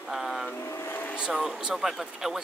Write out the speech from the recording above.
But what